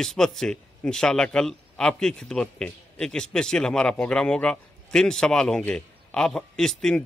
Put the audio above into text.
निस्बत से इंशाअल्लाह कल आपकी खिदमत में एक स्पेशल हमारा प्रोग्राम होगा। 3 सवाल होंगे, आप इस 3।